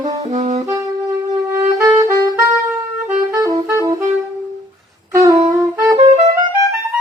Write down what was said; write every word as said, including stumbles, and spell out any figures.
(no speech)